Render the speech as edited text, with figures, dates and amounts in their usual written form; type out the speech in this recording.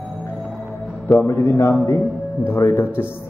তো আমরা যদি নাম দিই, ধরো এটা হচ্ছে।